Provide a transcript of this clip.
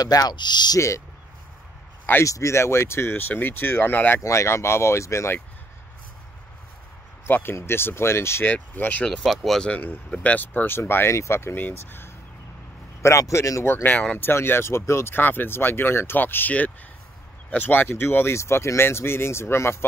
About shit. I used to be that way too, so me too. I'm not acting like I've always been like fucking disciplined and shit, because I sure the fuck wasn't, and the best person by any fucking means. But I'm putting in the work now, and I'm telling you that's what builds confidence. That's why I can get on here and talk shit. That's why I can do all these fucking men's meetings and run my